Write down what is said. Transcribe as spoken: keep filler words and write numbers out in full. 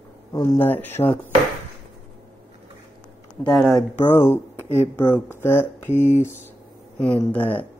On that shock that I broke, it broke that piece and that.